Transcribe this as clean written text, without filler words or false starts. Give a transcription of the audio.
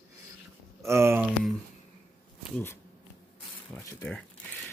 Ooh, watch it there.